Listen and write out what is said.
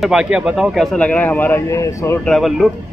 बाकी आप बताओ कैसा लग रहा है हमारा ये solo travel look.